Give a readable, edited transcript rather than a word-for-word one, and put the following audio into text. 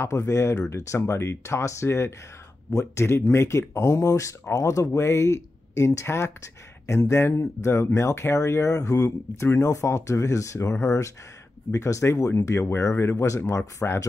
Of it, or did somebody toss it? What did it make it almost all the way intact? And then the mail carrier, who through no fault of his or hers, because they wouldn't be aware of it, it wasn't marked fragile.